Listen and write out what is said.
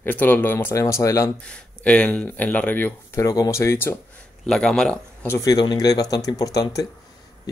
Esto lo demostraré más adelante en la review, pero como os he dicho, la cámara ha sufrido un upgrade bastante importante.